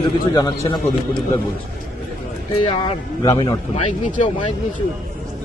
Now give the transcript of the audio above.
কিছু জানাচ্ছে না, প্রদীপ মজুমদার বলছে। গ্রামীণ অর্থনীতি। মাইক নিচেও, মাইক নিচু।